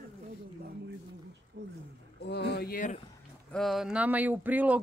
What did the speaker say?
Jer nama je u prilog.